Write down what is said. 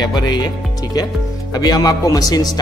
पर है ये, ठीक है। अभी हम आपको मशीन।